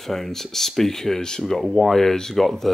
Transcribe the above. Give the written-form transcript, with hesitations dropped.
Phones, speakers, we've got wires, we've got the